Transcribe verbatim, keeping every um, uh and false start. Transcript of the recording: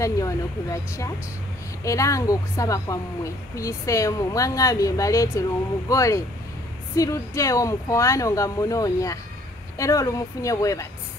Nnyo wano ku The Chat, era ng'okusaba kwammwe kuyiseemu. Mwaŋŋambye mbaleetera omugole, siruddeewo mukwano nga munoonya, era olumufunye bwe bati.